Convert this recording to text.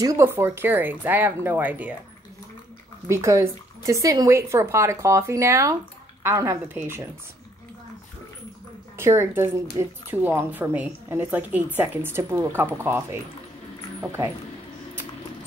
Do before Keurigs? I have no idea. Because to sit and wait for a pot of coffee now, I don't have the patience. Keurig doesn't, it's too long for me. And it's like 8 seconds to brew a cup of coffee. Okay.